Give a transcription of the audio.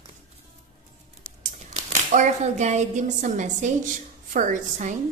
Oracle Guide, give me some message for Earth sign.